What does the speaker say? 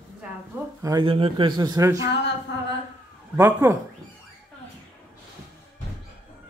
Zdravo. Ajde, neka je sa srećom. Hvala, hvala. Bako?